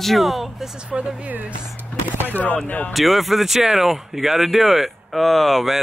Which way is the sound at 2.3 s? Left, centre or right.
Left.